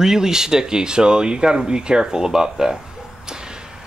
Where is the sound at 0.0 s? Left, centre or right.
Centre.